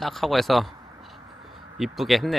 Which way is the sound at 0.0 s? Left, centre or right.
Centre.